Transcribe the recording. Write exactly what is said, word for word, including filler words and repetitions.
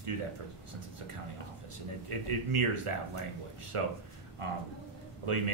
Do that for, since it's a county office, and it, it, it mirrors that language. So, um, although you may